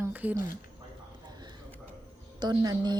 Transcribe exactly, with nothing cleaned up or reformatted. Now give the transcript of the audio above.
ขึ้น ต้นอันนี้